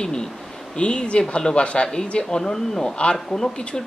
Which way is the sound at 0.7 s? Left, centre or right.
Left.